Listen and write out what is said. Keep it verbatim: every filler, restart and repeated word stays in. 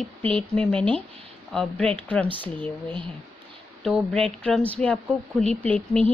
Plate में मैंने bread crumbs लिए हुए हैं। तो ब्रेड क्रम्स भी आपको खुली प्लेट में ही।